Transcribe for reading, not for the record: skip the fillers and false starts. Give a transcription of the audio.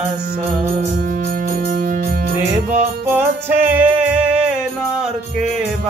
ଦେବ ପଛେ ନର୍କେ।